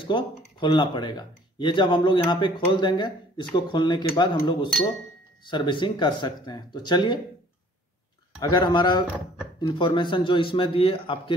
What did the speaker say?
इसको खोलना पड़ेगा। ये जब हम लोग यहाँ पे खोल देंगे, इसको खोलने के बाद हम लोग उसको सर्विसिंग कर सकते हैं। तो चलिए, अगर हमारा इंफॉर्मेशन जो इसमें दिए आपके।